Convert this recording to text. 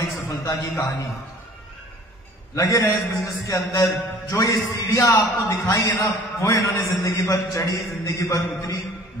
सफलता की कहानी। लगे रहे इस बिजनेस के अंदर। जो ये सीढ़ियां आपको दिखाई है ना, वो इन्होंने जिंदगी भर चढ़ी, जिंदगी भर उतरी।